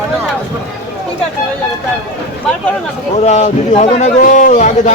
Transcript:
ঠিক আছে, হয়ে যাবে, বার করো না। ওরা দিদি হবে না গো আগে।